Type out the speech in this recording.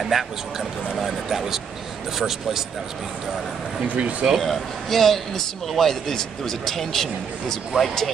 And that was what kind of blew my mind, that that was the first place that that was being done. And for yourself? Yeah, in a similar way, that there was a tension, there's a great tension.